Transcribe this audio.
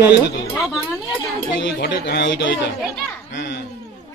গেল। ওই ঘটে, হ্যাঁ, ওইটা, হ্যাঁ।